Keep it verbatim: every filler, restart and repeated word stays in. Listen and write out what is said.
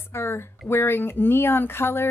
Are wearing neon colors.